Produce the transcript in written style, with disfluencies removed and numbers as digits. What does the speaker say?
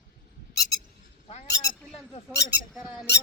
सांगा ना, पिल्लांचं संरक्षण करायला आले.